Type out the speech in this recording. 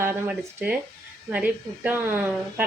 சாதம் வடிச்சிட்டு இது மாதிரி புட்டும்.